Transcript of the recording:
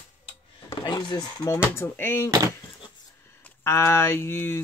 I use this Memento ink. I use